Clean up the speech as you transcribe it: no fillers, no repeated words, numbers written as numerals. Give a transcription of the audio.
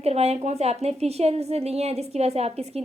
करवाए हैं, कौन से आपने फेशियल्स लिए हैं जिसकी वजह से आपकी स्किन।